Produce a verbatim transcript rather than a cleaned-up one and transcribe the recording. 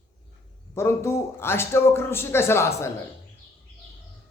परंतु अष्टवक्र ऋषी कशाला हसायला लागले?